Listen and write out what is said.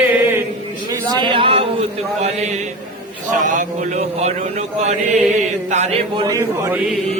মিশিয়া উৎকলে, সকল হরণ করে তারে বলি হরি।